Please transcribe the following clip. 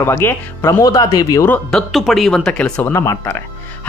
ಪ್ರಮೋದಾದೇವಿಯವರು ದತ್ತು ಪಡೆಯುವಂತ ಕೆಲಸವನ್ನ ಮಾಡ್ತಾರೆ.